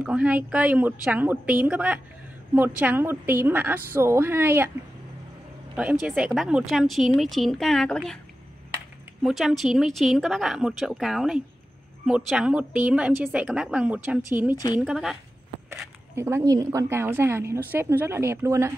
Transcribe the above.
Có hai cây, một trắng một tím các bác ạ. Một trắng một tím mã số 2 ạ. Rồi em chia sẻ các bác 199k các bác nhé. 199 các bác ạ, một chậu cáo này. Một trắng một tím và em chia sẻ các bác bằng 199 các bác ạ. Đây các bác nhìn những con cáo già này, nó xếp nó rất là đẹp luôn ạ.